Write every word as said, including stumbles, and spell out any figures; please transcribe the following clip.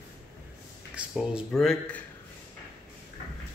Exposed brick.